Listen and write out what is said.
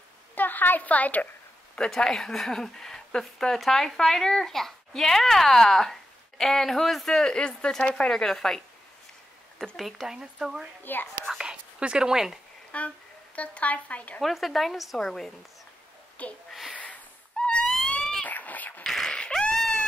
The TIE Fighter. The TIE Fighter? Yeah. Yeah. And who is the TIE Fighter gonna fight? The big dinosaur? Yeah. Okay. Who's gonna win? The TIE Fighter. What if the dinosaur wins? Okay.